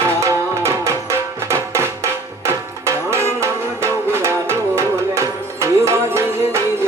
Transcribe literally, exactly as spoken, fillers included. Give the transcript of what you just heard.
Shivaji.